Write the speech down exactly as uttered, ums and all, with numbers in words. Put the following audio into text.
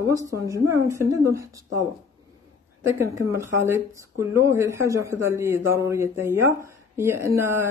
الوسط ونجمع ونفند ونحط في الطاوه حتى كنكمل الخليط كله. هي الحاجة وحده اللي ضرورية حتى هي، هي ان.